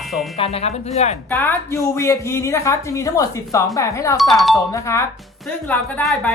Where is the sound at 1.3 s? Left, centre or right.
Centre.